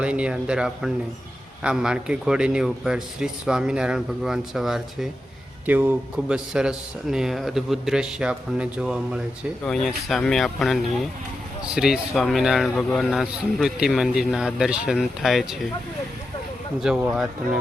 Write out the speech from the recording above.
ની અંદર આપણને આ માણકી ઘોડીની ઉપર શ્રી સ્વામિનારાયણ ભગવાન સવાર છે તેવું ખૂબ જ સરસ અને અદ્ભુત દ્રશ્ય આપણને જોવા મળે છે. તો અહીંયા સામે આપણને શ્રી સ્વામિનારાયણ ભગવાનના સ્મૃતિ મંદિરના દર્શન થાય છે. જુઓ આ તમે.